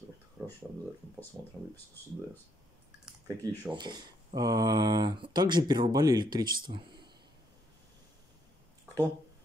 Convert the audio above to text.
Хорошо, обязательно посмотрим выписку с УДС. Какие еще вопросы? Также перерубали электричество. Кто?